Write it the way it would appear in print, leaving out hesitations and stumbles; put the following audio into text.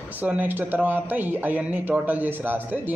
So next తర్వాత ఈ అవన్నీ టోటల్ చేసి రాస్తే.